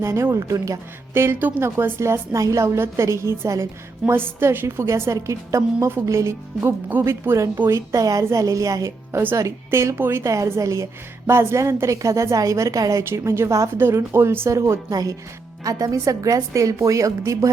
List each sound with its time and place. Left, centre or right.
0.0 s a woman's voice: right
4.0 s a woman's voice: right
7.7 s a woman's voice: right
9.1 s a woman's voice: right
10.3 s a woman's voice: right
11.3 s a woman's voice: right